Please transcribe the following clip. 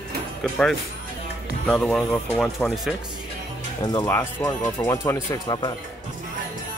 Good price. Another one going for 126. And the last one going for 126, not bad.